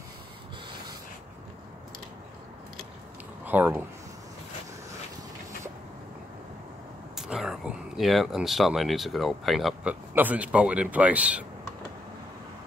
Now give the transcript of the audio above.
Horrible. Horrible. Yeah, and the start main needs a good old paint up, but nothing's bolted in place.